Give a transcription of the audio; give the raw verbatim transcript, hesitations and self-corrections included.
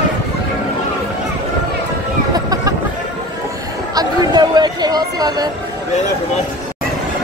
I'm doing no work here whatsoever. Yeah, that's right.